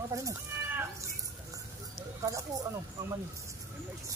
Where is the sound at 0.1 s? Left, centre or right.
Centre.